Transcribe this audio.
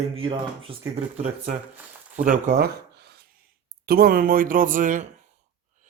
Geara, wszystkie gry, które chcę w pudełkach. Tu mamy, moi drodzy,